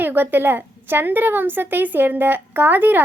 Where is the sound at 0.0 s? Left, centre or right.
Right.